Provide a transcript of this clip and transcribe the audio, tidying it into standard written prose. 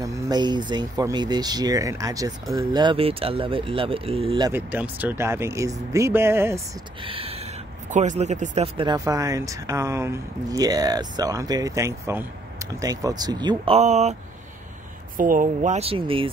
Amazing for me this year, and I just love it. I love it, love it, love it. Dumpster diving is the best. Of course, look at the stuff that I find. Yeah, so I'm very thankful. I'm thankful to you all for watching these.